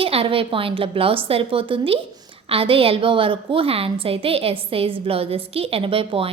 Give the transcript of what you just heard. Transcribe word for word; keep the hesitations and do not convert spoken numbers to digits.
అరవై పాయింట్ల బ్లౌజ్ సరిపోతుంది. అదే ఎల్బో వరకు హ్యాండ్స్ అయితే ఎస్ సైజ్ బ్లౌజెస్కి ఎనభై పాయింట్.